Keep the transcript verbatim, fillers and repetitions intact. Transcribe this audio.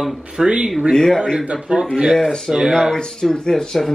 Pre-recorded the podcast. Yeah, so now it's two seven.